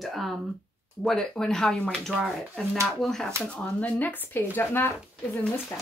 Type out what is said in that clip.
how you might draw it. And that will happen on the next page. And that is in this packet.